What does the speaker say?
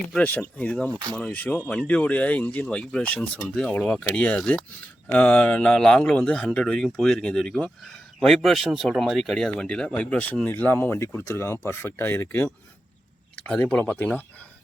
Vibration இதுதான் முக்கியமான விஷயம். வண்டியோடைய இன்ஜின் வைப்ரேஷன்ஸ் வந்து அவ்வளோவா கிடையாது. நான் லாங்கில் வந்து 100 வரைக்கும் போயிருக்கேன். இது வரைக்கும் வைப்ரேஷன் சொல்கிற மாதிரி கிடையாது. வண்டியில் வைப்ரேஷன் இல்லாமல் வண்டி கொடுத்துருக்காங்க, பர்ஃபெக்டாக இருக்குது. அதே போல் பார்த்திங்கன்னா